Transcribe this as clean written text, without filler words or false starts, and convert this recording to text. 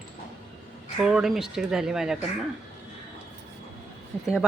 थोडी मिस्टेक झाली माझ्याकडनं. इथे.